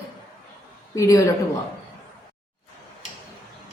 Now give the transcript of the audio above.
വീഡിയോയിലോട്ട് പോവാം.